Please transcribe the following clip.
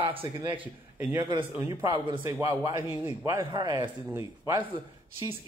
Toxic connection. And you're probably gonna say, why did he leave? Why her ass didn't leave? She's